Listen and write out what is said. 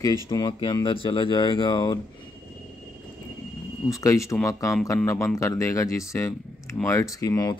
के स्टोमक के अंदर चला जाएगा और उसका स्टोमक काम करना बंद कर देगा, जिससे माइट्स की मौत।